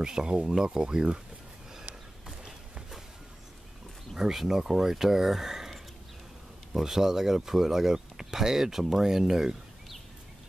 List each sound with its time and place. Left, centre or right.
0.0 s speech: centre
4.2 s speech: centre